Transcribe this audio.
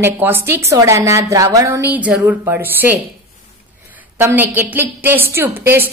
અને કોસ્ટિક સોડાના દ્રાવણોની જરૂર પડશે. તમને કેટલીક ટેસ્ટ ટ્યુબ.